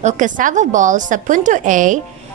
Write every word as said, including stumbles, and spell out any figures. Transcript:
o cassava ball sa punto A.